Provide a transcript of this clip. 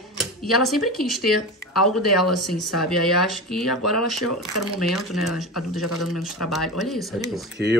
E ela sempre quis ter algo dela, assim, sabe? Aí acho que agora ela chegou, que era o momento, né? A Duda já tá dando menos trabalho. Olha isso, olha isso. Porque